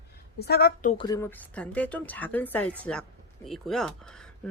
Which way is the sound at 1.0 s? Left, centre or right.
Centre.